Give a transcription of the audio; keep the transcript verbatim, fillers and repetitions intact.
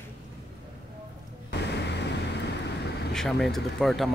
Fechamento do porta-malas.